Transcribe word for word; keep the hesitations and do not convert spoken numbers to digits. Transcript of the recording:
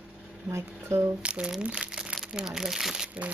My curl frame. Yeah, I love this frame.